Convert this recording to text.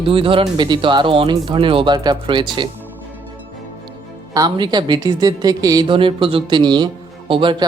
দুই ধরন ব্যতীত আরও অনেক ধরনের হোভারক্রাফট রয়েছে। আমেরিকা ব্রিটিশদের থেকে এই ধরনের প্রযুক্তি নিয়ে হোভারক্রাফট।